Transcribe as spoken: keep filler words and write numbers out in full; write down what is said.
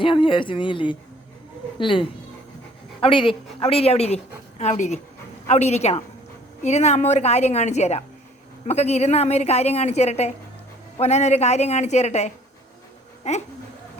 ഞാൻ വിചാരിച്ചു നീ ഇല്ലേ ഇല്ലേ? അവിടെ ഇരി, അവിടെ ഇരി, അവിടെ ഇരി, അവിടെ ഇരി, അവിടെ ഇരിക്കണം. ഇരുന്ന അമ്മ ഒരു കാര്യം കാണിച്ചു തരാം. മക്കൾക്ക് ഇരുന്ന അമ്മ ഒരു കാര്യം കാണിച്ചു തരട്ടെ. പൊന്നാനൊരു കാര്യം കാണിച്ചു തരട്ടെ. ഏ?